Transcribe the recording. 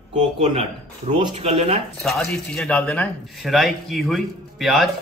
Coconut roast कर लेना है, सारी चीजें डाल देना है। फ्राई की हुई प्याज।